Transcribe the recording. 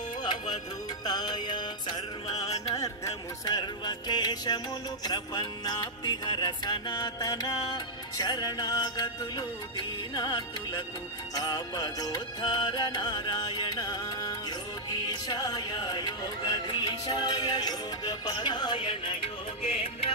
అవధూతాయ. సర్వానర్థము సర్వక్లేశములు ప్రపన్నాప్తిహర సనాతన శరణాగతులు దీనార్తులకు ఆపదోద్ధార నారాయణ. యోగీశాయ యోగధీశాయ యోగపరాయణ యోగేంద్ర.